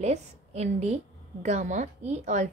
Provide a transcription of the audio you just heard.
Plus ND gamma E alpha.